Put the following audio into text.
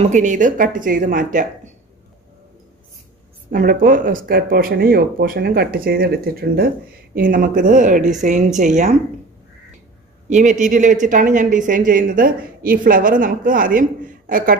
നമുക്കിനി ഇത് കട്ട് ചെയ്ത് മാറ്റാം. നമ്മളിപ്പോൾ സ്കേർട്ട് പോർഷനും യോക്ക് പോർഷനും കട്ട് ചെയ്തെടുത്തിട്ടുണ്ട്. ഇനി നമുക്കിത് ഡിസൈൻ ചെയ്യാം. ഈ മെറ്റീരിയൽ വെച്ചിട്ടാണ് ഞാൻ ഡിസൈൻ ചെയ്യുന്നത്. ഈ ഫ്ലവർ നമുക്ക് ആദ്യം കട്ട്